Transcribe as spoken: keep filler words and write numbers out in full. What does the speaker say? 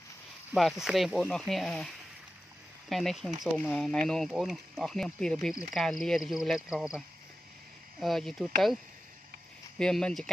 បាទសួស្តីបងប្អូនអរគ្នាថ្ងៃនេះខ្ញុំសូមណែនាំបងប្អូនអរគ្នាអំពីរបៀបនៃការលាទុយោ lateral បាទអឺជាទូទៅវាមិនជា។